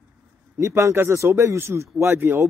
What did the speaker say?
Nipa nkasa sɛ wobɛ use w'adwene a.